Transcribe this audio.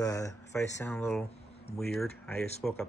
If I sound a little weird, I just woke up.